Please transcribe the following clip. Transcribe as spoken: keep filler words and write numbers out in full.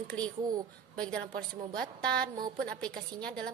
Keliru, baik dalam proses pembuatan maupun aplikasinya dalam.